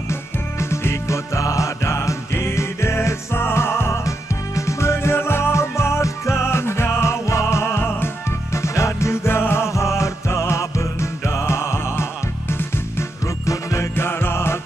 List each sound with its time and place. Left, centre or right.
0.1 s music: left
8.5 s music: left
13.5 s music: left
13.9 s music: left